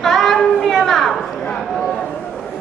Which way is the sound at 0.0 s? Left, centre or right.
Centre.